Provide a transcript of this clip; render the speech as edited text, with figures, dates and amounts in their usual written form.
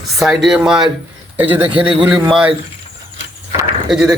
সাইডে মায়ের, এই যে দেখেন এগুলি মায়ের, এই যে।